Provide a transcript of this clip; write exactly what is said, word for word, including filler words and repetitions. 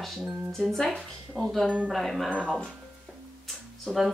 Kjæresten sin sekk, og den blei med han. Så den.